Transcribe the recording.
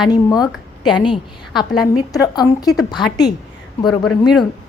आणि मग त्याने आपला मित्र अंकित भाटी बरोबर मिळून.